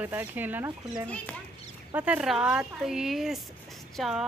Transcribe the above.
लगता है खेलना ना खुले में। पता है रात ये 4।